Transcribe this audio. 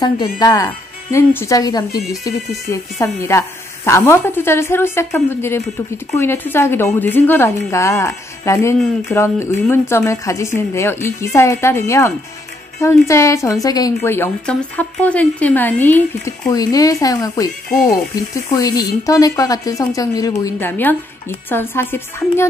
예상된다는 주장이 담긴 뉴스비티씨의 기사입니다. 자, 암호화폐 투자를 새로 시작한 분들은 보통 비트코인에 투자하기 너무 늦은 것 아닌가라는 그런 의문점을 가지시는데요. 이 기사에 따르면 현재 전 세계 인구의 0.4%만이 비트코인을 사용하고 있고, 비트코인이 인터넷과 같은 성장률을 보인다면 2043년